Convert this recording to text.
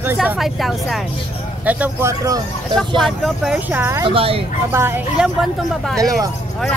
Isa 5,000. Ito 4. Ito 4 Persian. Babae. Babae. Ilang buwan tong babae? Dalawa. Alright.